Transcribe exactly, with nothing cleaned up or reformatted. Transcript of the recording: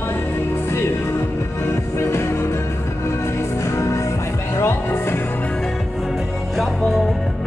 Two. Side back rock. Shuffle.